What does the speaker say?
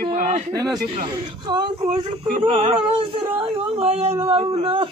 Ang kusa kuno.